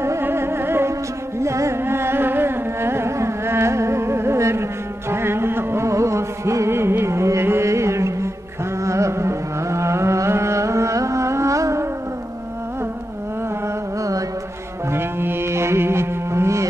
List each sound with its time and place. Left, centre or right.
0.0 s music: right
1.4 s carnatic music: right
5.1 s music: right
14.9 s music: right